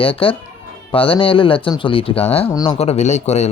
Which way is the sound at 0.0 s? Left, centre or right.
Left.